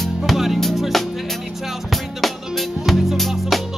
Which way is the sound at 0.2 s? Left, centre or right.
Centre.